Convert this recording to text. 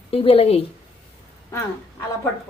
ఇవి ఇలాగే అలా పట్టుకో.